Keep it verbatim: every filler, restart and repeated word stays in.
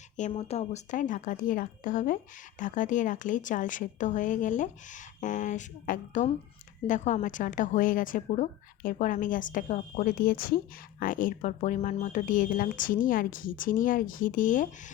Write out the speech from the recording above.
এমতো অবস্থায় ঢাকা দিয়ে রাখতে হবে। ঢাকা দিয়ে রাখলেই চাল সেদ্ধ হয়ে গেলে একদম দেখো আমার চালটা হয়ে গেছে পুরো। এরপর আমি গ্যাসটাকে অফ করে দিয়েছি। আর এরপর পরিমাণ মতো দিয়ে দিলাম চিনি আর ঘি। চিনি আর ঘি দিয়ে।